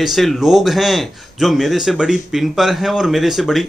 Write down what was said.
ऐसे लोग हैं जो मेरे से बड़ी पिन पर हैं और मेरे से बड़ी।